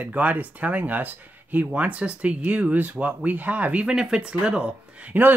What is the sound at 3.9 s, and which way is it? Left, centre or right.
Speech, centre.